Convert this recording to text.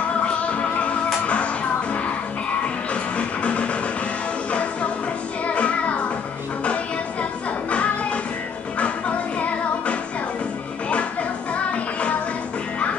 There's no question at all. I'm putting steps up my list. I'm falling head over toes. I feel sunny. I'm